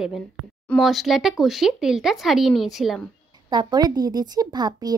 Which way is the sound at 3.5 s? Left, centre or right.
Right.